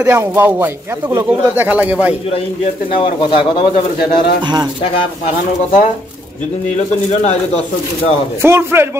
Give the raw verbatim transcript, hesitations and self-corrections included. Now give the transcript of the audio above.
দেখাবো বাবু ভাই, এতগুলো কবুতর দেখা লাগে ভাই। জোড়া ইন্ডিয়াতে নেওয়ার কথা, কথা বলতে পারে সেটা হ্যাঁ। টাকা পাঠানোর কথা, যদি নিল তো নিল, না হলে দর্শক দেওয়া হবে। Full fresh.